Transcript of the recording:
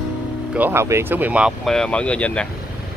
Cửa Hòa Viện số 11 mà mọi người nhìn nè.